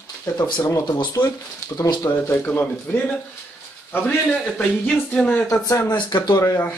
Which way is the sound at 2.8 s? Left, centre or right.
Left.